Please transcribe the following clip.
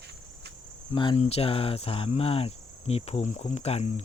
มันจะสามารถมีภูมิคุ้มกัน